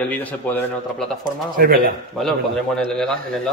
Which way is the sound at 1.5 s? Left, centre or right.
Right.